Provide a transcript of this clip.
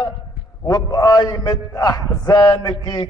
وبقايمة أحزانك.